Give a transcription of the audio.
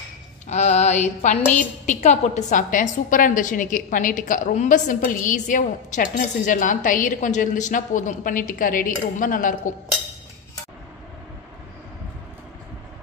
பன்னீர் டிக்கா போட்டு சாப்பிட்டேன். சூப்பராக இருந்துச்சு இன்றைக்கி பன்னீர் டிக்கா. ரொம்ப சிம்பிள், ஈஸியாக சட்டுன்னு செஞ்சிடலாம். தயிர் கொஞ்சம் இருந்துச்சுன்னா போதும், பன்னீர் டிக்கா ரெடி. ரொம்ப நல்லாயிருக்கும்.